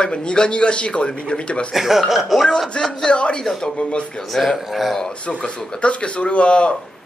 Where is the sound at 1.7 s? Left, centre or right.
Centre.